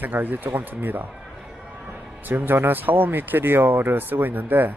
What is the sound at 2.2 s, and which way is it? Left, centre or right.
Speech, right.